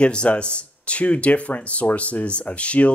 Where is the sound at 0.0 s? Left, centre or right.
Left.